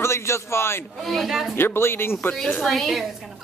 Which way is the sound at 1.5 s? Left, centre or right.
Left.